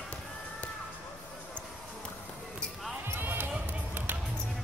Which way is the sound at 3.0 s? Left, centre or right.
Right.